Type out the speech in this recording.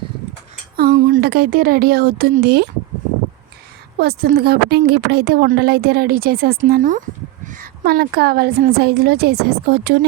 ఉండకైతే ready అవుతుంది, వస్తుంది కాబట్టి ఇంక ఇప్పుడైతే ఉండలు అయితే రెడీ చేసేస్తున్నాను. మనకు కావాల్సిన సైజులో చేసేసుకోవచ్చు.